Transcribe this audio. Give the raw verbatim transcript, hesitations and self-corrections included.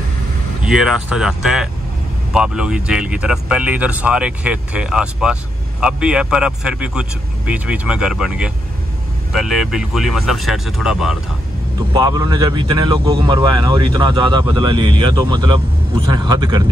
ये रास्ता जाता है पाब्लो की जेल की तरफ। पहले इधर सारे खेत थे आसपास, अब भी है पर अब फिर भी कुछ बीच बीच में घर बन गए। पहले बिल्कुल ही मतलब शहर से थोड़ा बाहर था। तो पाब्लो ने जब इतने लोगों को मरवाया ना और इतना ज़्यादा बदला ले लिया तो मतलब उसने हद कर दी।